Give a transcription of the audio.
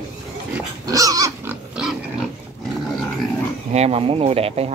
Heo mà muốn nuôi đẹp hay.